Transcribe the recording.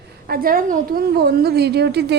আর যারা নতুন বন্ধু ভিডিওটি।